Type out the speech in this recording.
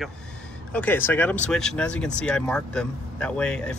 Okay, so I got them switched, and as you can see, I marked them. That way, if